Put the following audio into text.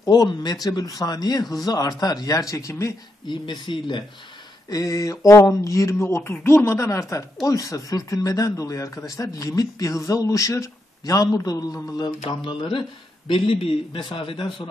10 metre bölü saniye hızı artar yer çekimi ivmesiyle. 10, 20, 30 durmadan artar. Oysa sürtünmeden dolayı arkadaşlar limit bir hıza ulaşır. Yağmur damlaları belli bir mesafeden sonra